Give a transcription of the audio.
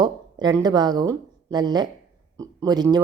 രണ്ട് ഭാഗവും നല്ല മുരിഞ്ഞ്.